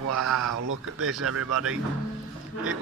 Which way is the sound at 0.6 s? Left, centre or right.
Right.